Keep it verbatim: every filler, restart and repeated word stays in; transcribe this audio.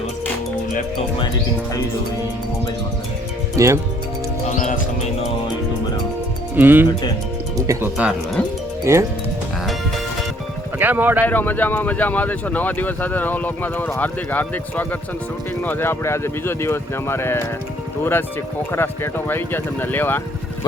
વસ્તુ લેપટોપમાં એડિટિંગ થવી જોઈએ એ મોબાઈલમાં કરે. એમ. આવનારા સમયનો યુટ્યુબર આમ હમ ઘટે નહીં. ઉગતો તારલો હે. એમ. હા. કેમ હો ડાયરો? મજામાં મજામાં છો? નવા દિવસ સાથે નવા વ્લોગમાં તમારું હાર્દિક હાર્દિક સ્વાગત છે. શૂટિંગનો છે આપણે આજે બીજો દિવસ ને અમારે ધુરાજથી ખોખરા સ્ટેટોમાં આવી ગયા છે અમને લેવા.